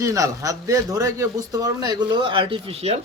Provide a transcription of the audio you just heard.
Original, হাত দিয়ে ধরে গিয়ে বুঝতে পারবেন না এগুলো আর্টিফিশিয়াল।